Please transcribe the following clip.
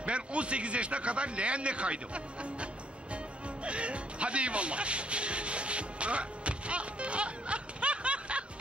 Ben 18 yaşına kadar leğenle kaydım. Hadi eyvallah.